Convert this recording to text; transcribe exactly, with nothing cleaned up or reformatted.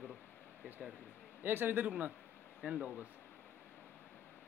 करो, ये स्टार्ट करो। एक सेकंड इधर रुकना, पेन लो बस।